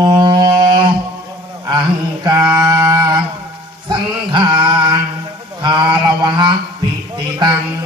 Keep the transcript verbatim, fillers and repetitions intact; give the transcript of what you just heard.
อังกา สังฆา คารวะปิติตัง